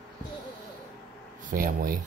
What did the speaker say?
family.